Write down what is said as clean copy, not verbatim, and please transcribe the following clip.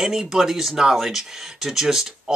Anybody's knowledge to just